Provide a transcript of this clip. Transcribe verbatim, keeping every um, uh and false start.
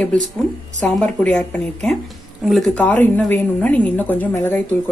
Table spoon sambar பொடி add பண்ணியிருக்கேன். உங்களுக்கு காரம் இன்னும் வேணும்னா நீங்கள் இன்னும் கொஞ்சம் மிளகாய் தூள்.